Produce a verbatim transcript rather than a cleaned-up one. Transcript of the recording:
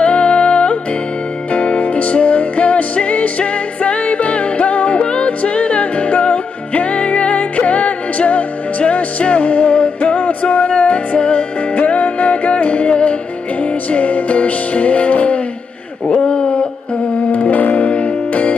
这颗心悬在半空，我只能够远远看着，这些我都做得到的那个人，已经不是我。